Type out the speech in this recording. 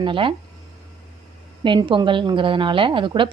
பண்ணலை, வெண்பொங்கல்ங்கிறதுனால. அது கூட.